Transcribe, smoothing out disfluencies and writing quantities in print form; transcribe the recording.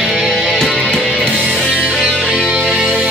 (no speech)